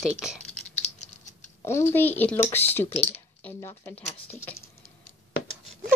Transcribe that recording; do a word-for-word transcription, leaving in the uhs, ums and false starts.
Only it looks stupid and not fantastic.